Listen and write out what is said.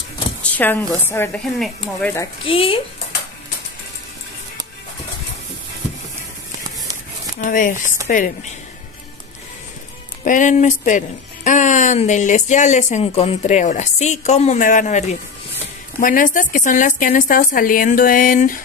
Changos. A ver, déjenme mover aquí. A ver, espérenme. Espérenme, espérenme. Ándenles, ya les encontré ahora sí. ¿Cómo me van a ver bien? Bueno, estas que son las que han estado saliendo en